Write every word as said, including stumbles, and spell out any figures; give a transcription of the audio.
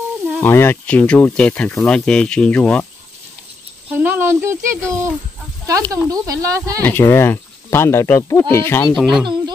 Ờ ya chín chú chế thằng nó chế chín chú á. Thằng nó làm chú chế tu cán đồng đủ phải lo thế. À chứ ban đầu cho bút thì sáng đồng luôn.